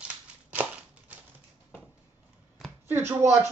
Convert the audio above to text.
Future Watch